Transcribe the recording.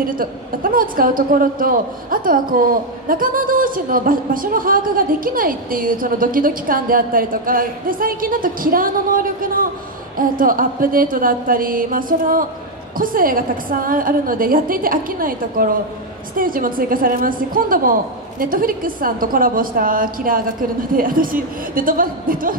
ると頭を使うところと、あとはこう仲間同士の場所の把握ができないっていうそのドキドキ感であったりとかで、最近だとキラーの能力の、アップデートだったり、まあ、その個性がたくさんあるのでやっていて飽きないところ、ステージも追加されますし、今度もネットフリックスさんとコラボしたキラーが来るので、私デッドバ